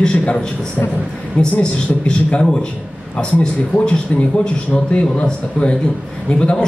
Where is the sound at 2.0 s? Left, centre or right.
Centre.